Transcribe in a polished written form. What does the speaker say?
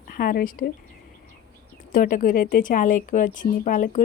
Harvest. తోటకూర అయితే చాలా ఎక్కువ వచ్చింది. పాలకూర.